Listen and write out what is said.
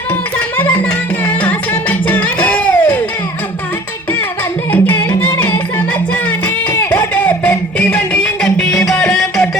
சம்மதம் தாங்க ஆசை மச்சானே. அப்பா கிட்ட வந்து கேளுங்க நேச மச்சானே. போட்டு பெட்டி வண்டியும் கட்டி வரேன், போட்டு.